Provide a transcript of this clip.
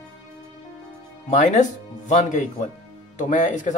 -1 के इक्वल। तो मैं इसके साथ।